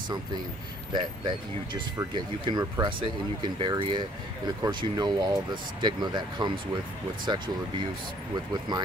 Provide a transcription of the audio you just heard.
Something that you just forget. You can repress it and you can bury it. And of course, you know all the stigma that comes with sexual abuse, with minors.